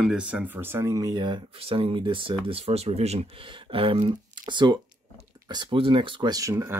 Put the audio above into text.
This and for sending me this first revision. So I suppose the next question.